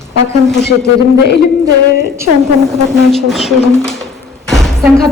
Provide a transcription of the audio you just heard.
Bakın, poşetlerim de elimde. Çantamı kapatmaya çalışıyorum. Sen.